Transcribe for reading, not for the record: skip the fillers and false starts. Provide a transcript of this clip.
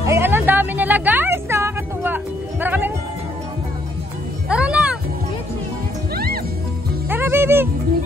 Ay, anong dami nila, guys! Nakakatuwa. Para kami... Tara na! Tara, baby!